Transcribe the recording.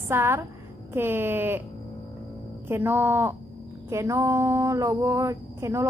Que no lo